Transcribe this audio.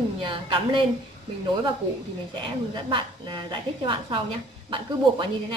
Mình cắm lên, mình nối vào củ thì mình sẽ hướng dẫn bạn, giải thích cho bạn sau nhé. Bạn cứ buộc vào như thế này.